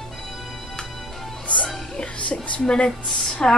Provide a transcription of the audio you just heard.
Let's see, 6 minutes.